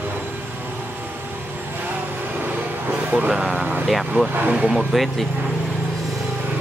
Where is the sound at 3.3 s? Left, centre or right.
Centre.